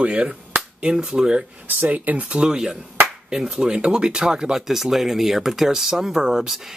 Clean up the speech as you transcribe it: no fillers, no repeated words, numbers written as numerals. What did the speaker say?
Influir, se influyen. Influyen. And we'll be talking about this later in the year, but there are some verbs.